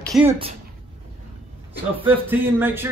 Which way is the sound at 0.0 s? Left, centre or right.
Centre.